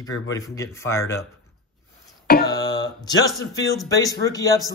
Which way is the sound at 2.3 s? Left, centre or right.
Left.